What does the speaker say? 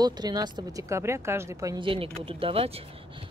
До 13 декабря каждый понедельник буду давать.